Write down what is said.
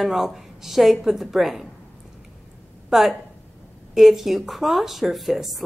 General shape of the brain. But if you cross your fists